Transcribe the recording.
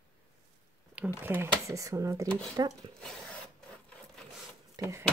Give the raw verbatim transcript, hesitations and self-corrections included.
Ok, se sono dritta, perfetto.